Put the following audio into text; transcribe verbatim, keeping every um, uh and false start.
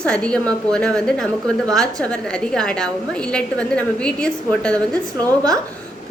அதிகமாக போனால் வந்து நமக்கு வந்து வாட்ச் அவர் அதிக ஆட் ஆகுமா, இல்லாட்டி வந்து நம்ம வீடியோஸ் போட்டதை வந்து ஸ்லோவாக.